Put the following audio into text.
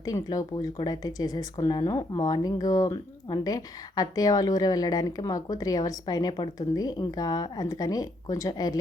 ఇంట్లో పూజ కూడా అయితే చేసేసుకున్నాను. మార్నింగ్ అంటే అత్తయ్య వాళ్ళ ఊరు వెళ్ళడానికి మాకు 3 అవర్స్ పైనే పడుతుంది. ఇంకా అందుకని కొంచెం ఎర్లీ.